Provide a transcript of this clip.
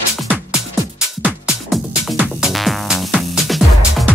(no speech)